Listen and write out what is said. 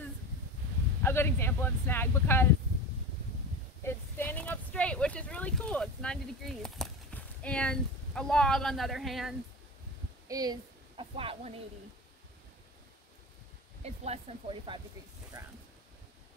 Is a good example of snag because it's standing up straight, which is really cool. It's 90 degrees. And a log, on the other hand, is a flat 180. It's less than 45 degrees to the ground.